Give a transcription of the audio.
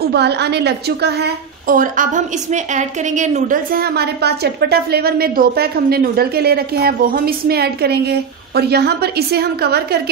उबाल आने लग चुका है और अब हम इसमें ऐड करेंगे नूडल्स हैं हमारे पास चटपटा फ्लेवर में 2 पैक हमने नूडल के ले रखे हैं, वो हम इसमें ऐड करेंगे। और यहाँ पर इसे हम कवर करके।